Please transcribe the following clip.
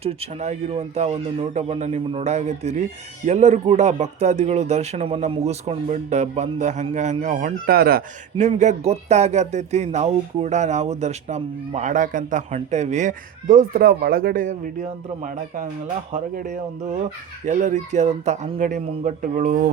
ಚೆನ್ನಾಗಿರುವಂಥ ಒಂದು ನೋಟವನ್ನು ನೀವು ನೋಡಾಕತ್ತೀರಿ. ಎಲ್ಲರೂ ಕೂಡ ಭಕ್ತಾದಿಗಳು ದರ್ಶನವನ್ನು ಮುಗಿಸ್ಕೊಂಡು ಬಿಟ್ಟು ಬಂದ ಹಂಗೆ ಹಂಗೆ ಹೊಂಟಾರ. ನಿಮ್ಗೆ ಗೊತ್ತಾಗತೈತಿ, ನಾವು ಕೂಡ ದರ್ಶನ ಮಾಡಾಕಂತ ಹೊಂಟೇವಿ ದೋಸ್ತರ. ಒಳಗಡೆ ವಿಡಿಯೋ ಅಂತೂ ಮಾಡೋಕ್ಕಾಗಲ್ಲ, ಹೊರಗಡೆ ಒಂದು ಎಲ್ಲ ರೀತಿಯಾದಂಥ ಅಂಗಡಿ ಮುಂಗಟ್ಟುಗಳು.